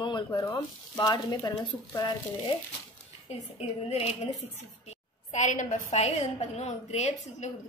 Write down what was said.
உங்களுக்கு வரும். பார்டருமே பாருங்கள், சூப்பராக இருக்குது. இது வந்து ரேட் வந்து 650. Saree number 5. இது வந்து பார்த்தீங்கன்னா உங்களுக்கு கிரேப் சில்கில்.